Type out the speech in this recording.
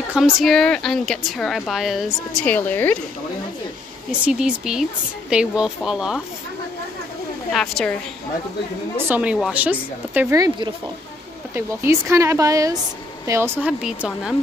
Comes here and gets her abayas tailored. You see these beads? They will fall off after so many washes, but they're very beautiful. But they will. These kind of abayas, they also have beads on them.